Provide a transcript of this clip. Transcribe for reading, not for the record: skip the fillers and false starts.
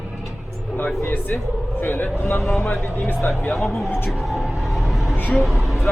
Takviyesi şöyle. Bunlar normal bildiğimiz takviye ama bu buçuk. Şu.